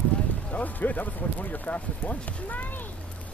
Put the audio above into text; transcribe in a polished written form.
That was good. That was like one of your fastest ones. Mommy.